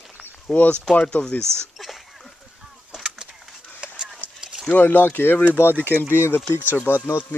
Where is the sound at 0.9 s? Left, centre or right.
Left.